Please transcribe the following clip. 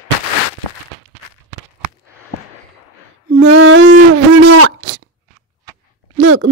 No, we're not. Look,